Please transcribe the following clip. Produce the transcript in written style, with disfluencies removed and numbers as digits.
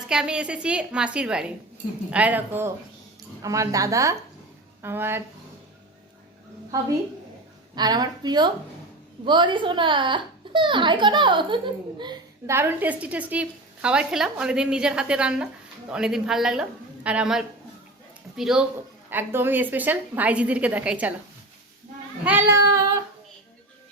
আজকে আমি এসেছি মাসির বাড়ি। আর দেখো আমার দাদা, আমার হবি আর আমার প্রিয় বৌদি সোনা। হাই করো। দারুণ টেস্টি টেস্টি খাবার খেলাম, অনেকদিন নিজের হাতে রান্না, তো অনেকদিন ভালো লাগলো। আর আমার প্রিয় একদমই স্পেশাল ভাইজিদেরকে দেখাই, চলো। হ্যালো।